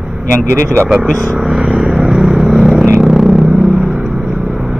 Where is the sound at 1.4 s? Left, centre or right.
Centre.